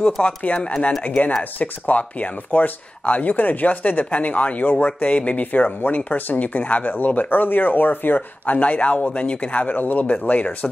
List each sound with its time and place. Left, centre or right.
0.0 s speech: left